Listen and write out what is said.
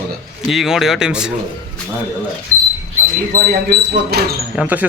ಈಗ ನೋಡಿ ಯಾವ ಟೈಮ್ಸ್. ಮಾಡಿ ಎಲ್ಲ. ಈ ಬಾಡಿ ಹಂಗೆ ಇಳಿಸ್ಬೋದು ಬಿಡು. ಎಂತ.